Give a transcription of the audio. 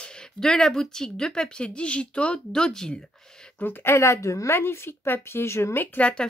De la boutique de papiers digitaux d'Odile. Donc, elle a de magnifiques papiers. Je m'éclate à